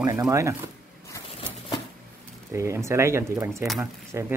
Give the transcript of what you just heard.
Này nó mới nè, thì em sẽ lấy cho anh chị các bạn xem ha, xem cái.